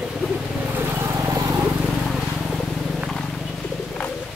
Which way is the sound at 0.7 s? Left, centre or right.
Right.